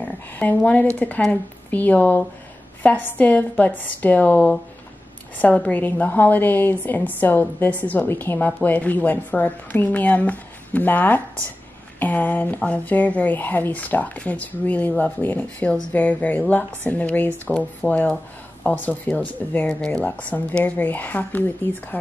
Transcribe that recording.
I wanted it to kind of feel festive, but still celebrating the holidays. And so this is what we came up with. We went for a premium matte and on a very, very heavy stock, and it's really lovely and it feels very, very luxe, and the raised gold foil also feels very, very luxe. So I'm very, very happy with these cards.